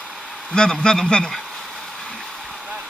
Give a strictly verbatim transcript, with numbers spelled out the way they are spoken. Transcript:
Задом, задом, задом.